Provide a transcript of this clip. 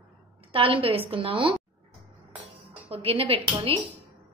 తాలింపు వేసుకుందాము. ఒక గిన్నె పెట్టుకొని.